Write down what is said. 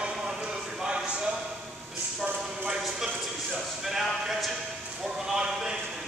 You want to do if you're by yourself, this is perfectly way, just flip it to yourself. Spin out, catch it, work on all your things. When you